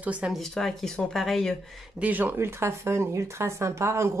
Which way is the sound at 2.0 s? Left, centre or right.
Right.